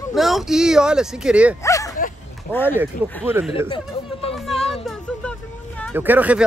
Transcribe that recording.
Não, ih, olha, sem querer. Olha, que loucura, Andressa. O botãozinho. Nada, você não tá filmando nada. Eu quero revelar.